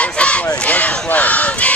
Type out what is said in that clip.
Where's the flag? Where's the flag?